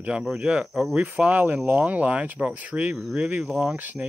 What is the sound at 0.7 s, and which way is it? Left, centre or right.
Speech, centre.